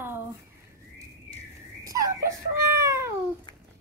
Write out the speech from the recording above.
Tchau, pessoal!